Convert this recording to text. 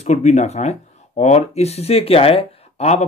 Biscuit भी ना खाएं। और इससे क्या है, आप।